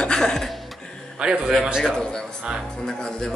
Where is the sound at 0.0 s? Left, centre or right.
Centre.